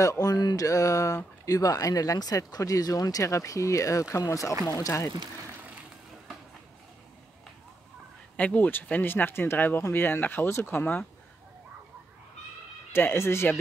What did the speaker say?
Und über eine Langzeit-Kortisontherapie können wir uns auch mal unterhalten. Na gut, wenn ich nach den 3 Wochen wieder nach Hause komme, da ist es ja